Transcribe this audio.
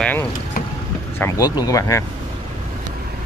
Bán sầm quất luôn các bạn ha.